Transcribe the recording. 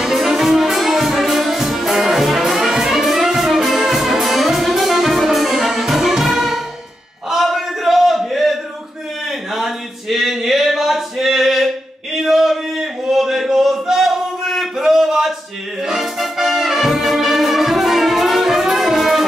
A wy, drogie druhny, na nic się nie wadźcie, ino mi młodego z domu wyprowadźcie.